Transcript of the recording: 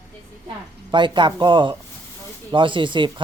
จ้ะ ไปกลับก็ 140